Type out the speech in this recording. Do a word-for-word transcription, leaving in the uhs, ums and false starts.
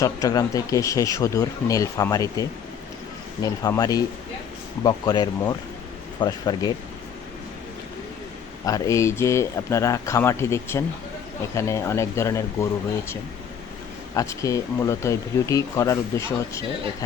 চট্টগ্রাম থেকে সে সুদূর নীলফামারীতে, নীলফামারী বক্করের মোড়, পরস্পর গেট। আর এই যে আপনারা খামারটি দেখছেন, এখানে অনেক ধরনের গরু রয়েছে। আজকে মূলত এই ভিডিওটি করার উদ্দেশ্য হচ্ছে এখানে।